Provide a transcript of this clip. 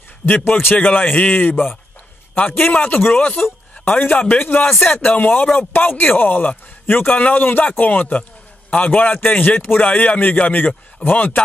Depois que chega lá em riba. Aqui em Mato Grosso, ainda bem que nós acertamos. A obra é o pau que rola. E o canal não dá conta. Agora tem gente por aí, amiga, amiga, vontade.